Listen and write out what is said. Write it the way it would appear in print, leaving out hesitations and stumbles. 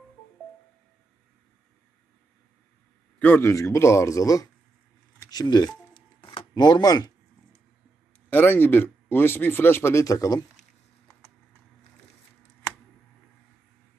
Gördüğünüz gibi bu da arızalı. Şimdi normal herhangi bir USB flash belleği takalım.